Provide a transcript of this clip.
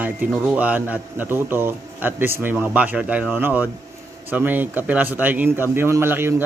Tinuruan at natuto, at least may mga basher tayo nanonood. So may kapiraso tayong income, di naman malaki yun.